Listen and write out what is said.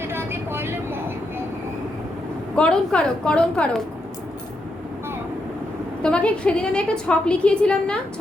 করণ কারক, করণ কারক। তোমাকে সেদিন আমি একটা ছক লিখিয়েছিলাম না?